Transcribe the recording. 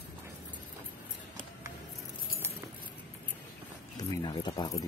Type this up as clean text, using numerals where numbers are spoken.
Ito may nakita pa ako dito.